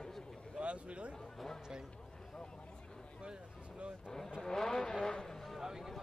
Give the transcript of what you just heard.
¿Lo vas a subir hoy? Sí. Oye, así lo.